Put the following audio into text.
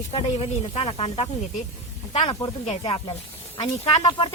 कढईमध्ये ना चांगला कांदा टाकून घेते आणि चांगला परतून घ्यायचा आहे आपल्याला. आणि कांदा परत.